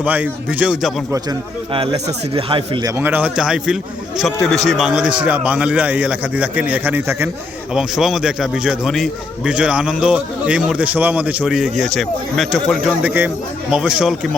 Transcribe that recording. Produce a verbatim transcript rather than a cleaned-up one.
সবাই বিজয় উদযাপন করেছেন লেস্টার সিটির হাইফিল্ডে এবং এটা হচ্ছে হাইফিল্ড। সবচেয়ে বেশি বাংলাদেশিরা, বাঙালিরা এই এলাকাতে থাকেন, এখানেই থাকেন এবং সবার মধ্যে একটা বিজয় ধ্বনি, বিজয়ের আনন্দ এই মুহূর্তে সবার মধ্যে ছড়িয়ে গিয়েছে। মেট্রোপলিটন থেকে মফস্বল কিংবা।